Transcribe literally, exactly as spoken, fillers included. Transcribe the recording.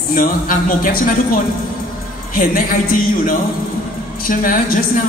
เนอะอ่ะหมวกแก๊ปใช่ไหมทุกคน เห็นใน ไอ จี อยู่เนอะใช่ไหม Just now.